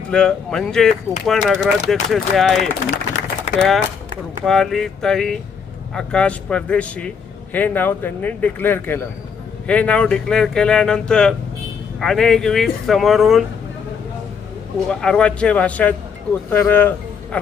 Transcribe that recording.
म्हणजे उपनगराध्यक्ष जे आहेत त्या रुपालीताई आकाश परदेशी हे नाव त्यांनी डिक्लेअर केलं. हे नाव डिक्लेअर केल्यानंतर अनेक वीज समोरून अर्वाच्य भाषेत उत्तर.